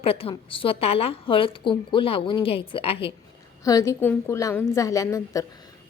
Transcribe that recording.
प्रथम स्वतःला हळद कुंकू लावून घ्यायचं आहे. हळदी कुंकू लावून झाल्यानंतर.